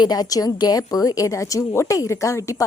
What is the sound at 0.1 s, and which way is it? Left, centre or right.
A woman's voice, left.